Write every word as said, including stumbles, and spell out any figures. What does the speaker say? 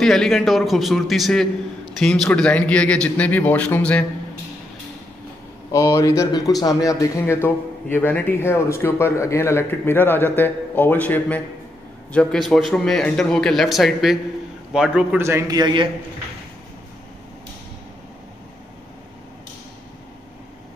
Elegant और खूबसूरती से थीम्स को डिज़ाइन किया गया जितने भी वॉशरूम्स हैं। और इधर बिल्कुल सामने आप देखेंगे तो ये वैनिटी है और उसके ऊपर again electric mirror आ जाता है ओवल शेप में। जबकि इस वॉशरूम में एंटर होकर लेफ़्ट साइड पे वार्डरोब को डिज़ाइन किया गया है।